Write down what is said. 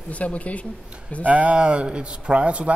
This application? Is this? It's prior to that.